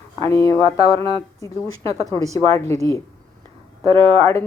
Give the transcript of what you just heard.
आणि वातावरणातील उष्णता थोडीशी वाढलेली आहे. तर.